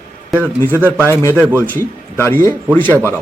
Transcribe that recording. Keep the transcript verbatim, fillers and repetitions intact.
নিজেদের পায়ে মেয়েদের বলছি, দাঁড়িয়ে পরিচয় বাড়াও।